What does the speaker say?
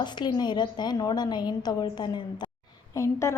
ಕಾಸ್ಟ್ಲಿನೇ ಇರುತ್ತೆ. ನೋಡೋಣ ಏನು ತೊಗೊಳ್ತಾನೆ ಅಂತ. ಎಂಟರ್.